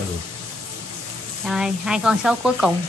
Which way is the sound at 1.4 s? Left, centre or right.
Centre.